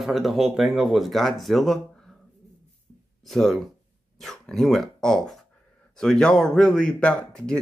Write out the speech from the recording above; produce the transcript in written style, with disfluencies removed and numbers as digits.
Heard the whole thing of was Godzilla. So, and he went off. So y'all are really about to get